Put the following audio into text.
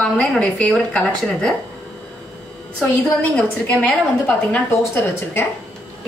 வாங்கினா என்னுடைய favourite collection இது. ஸோ இது வந்து இங்கே வச்சிருக்கேன். மேலே வந்து பார்த்தீங்கன்னா டோஸ்டர் வச்சிருக்கேன்.